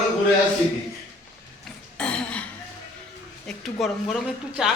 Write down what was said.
ঘুরে আসি। একটু গরম গরম একটু চা।